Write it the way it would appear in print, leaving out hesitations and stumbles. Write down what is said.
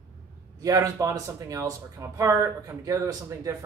The atoms bond to something else or come apart or come together with something different.